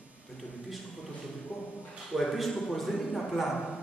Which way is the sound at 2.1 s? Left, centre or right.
Centre.